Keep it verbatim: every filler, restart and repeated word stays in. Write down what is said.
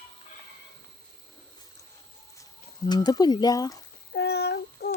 എന്ത് പുല്ലാ.